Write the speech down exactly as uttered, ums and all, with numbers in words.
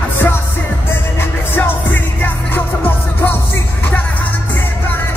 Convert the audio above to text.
I'm saucing, living in the show. City.